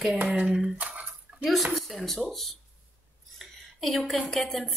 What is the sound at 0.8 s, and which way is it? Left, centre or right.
Dishes, right.